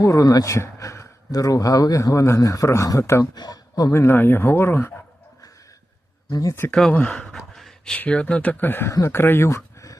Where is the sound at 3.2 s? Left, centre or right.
Left.